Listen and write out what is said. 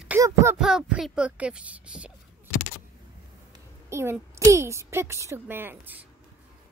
People gives even these picture mans.